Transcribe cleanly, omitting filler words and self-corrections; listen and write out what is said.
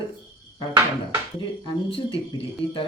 കളക്കണ്ട. ഒരു 5 തിപ്പിലി ഈ.